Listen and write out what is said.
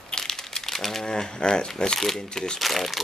Alright, let's get into this bad boy.